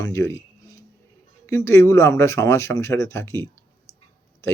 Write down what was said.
জড়ি। কিন্তু এগুলো আমরা সমাজ সংসারে থাকি। তাই।